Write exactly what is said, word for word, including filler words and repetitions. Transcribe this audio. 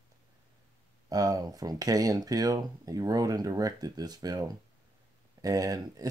Uh, from Key and Peele. He wrote and directed this film. And